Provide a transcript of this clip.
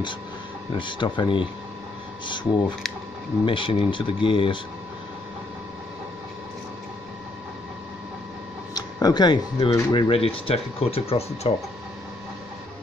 And stop any swarf meshing into the gears. Okay, we're ready to take a cut across the top.